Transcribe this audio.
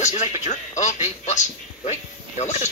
This is a picture of a bus, right? Now look at this.